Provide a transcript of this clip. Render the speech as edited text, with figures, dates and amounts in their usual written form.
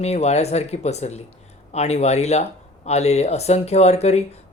वाऱ्यासारखी पसरली आणि वारीला आलेले असंख्य वारकरी.